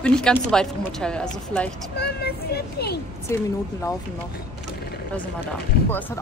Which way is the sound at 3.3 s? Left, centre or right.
Centre.